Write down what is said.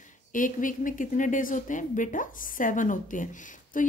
एक वीक में कितने डेज होते हैं बेटा? 7 होते हैं। तो।